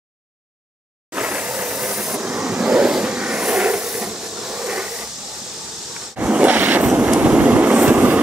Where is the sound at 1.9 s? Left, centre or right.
Centre.